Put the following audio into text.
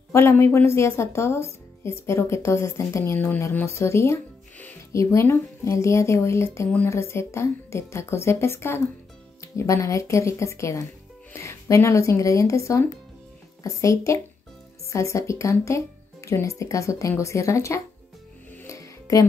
Hola, muy buenos días a todos. Espero que todos estén teniendo un hermoso día. Y bueno, el día de hoy les tengo una receta de tacos de pescado. Van a ver qué ricas quedan. Bueno, los ingredientes son aceite, salsa picante, yo en este caso tengo sriracha, crema.